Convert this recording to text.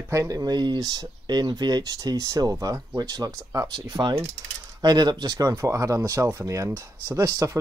Painting these in VHT silver, which looks absolutely fine. I ended up just going for what I had on the shelf in the end. So this stuff